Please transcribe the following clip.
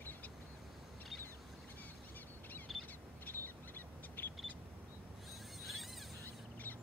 (no speech)